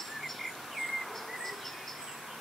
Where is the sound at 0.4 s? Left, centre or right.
Centre.